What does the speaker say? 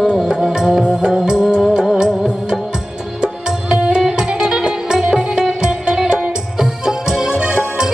(no speech)